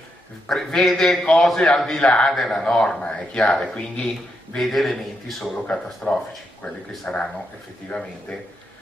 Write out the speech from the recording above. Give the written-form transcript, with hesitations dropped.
Vede cose al di là della norma, è chiaro, quindi vede elementi solo catastrofici, quelli che saranno effettivamente.